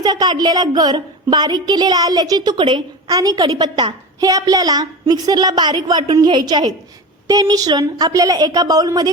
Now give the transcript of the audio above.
काढलेला गर, बारीक केलेल्या आल्याचे तुकडे आणि कढीपत्ता हे आपल्याला मिक्सरला बारीक वाटून घ्यायचे आहेत. ते मिश्रण आपल्याला एका बाउलमध्ये.